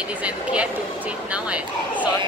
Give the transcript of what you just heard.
Dizendo que é tutti, não é. Só